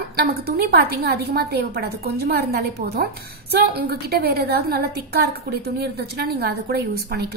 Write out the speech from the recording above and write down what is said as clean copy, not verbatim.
நமக்கு துணி பார்த்தீங்கன்னா அதிகமாக தேவைப்படாது, கொஞ்சமாக இருந்தாலே போதும். ஸோ உங்ககிட்ட வேற ஏதாவது நல்லா திக்காக இருக்கக்கூடிய துணி இருந்துச்சுன்னா நீங்கள் அதை கூட யூஸ் பண்ணிக்கலாம்.